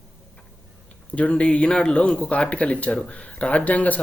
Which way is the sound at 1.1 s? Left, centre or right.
Left.